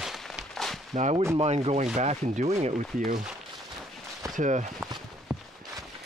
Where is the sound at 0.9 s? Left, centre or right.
Right.